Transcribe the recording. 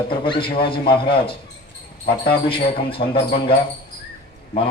ఛత్రపతి శివాజీ మహారాజ్ పట్టాభిషేకం సందర్భంగా మనం.